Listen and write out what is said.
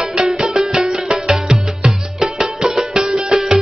(no speech)